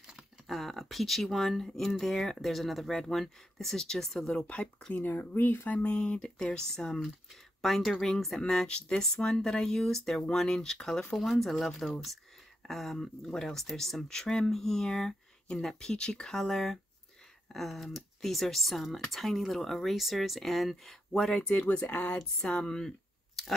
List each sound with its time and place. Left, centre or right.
0.0 s speech: centre
4.5 s speech: left
4.9 s speech: left
5.7 s speech: left; by 21.4 s centre
21.4 s speech: left
22.2 s speech: centre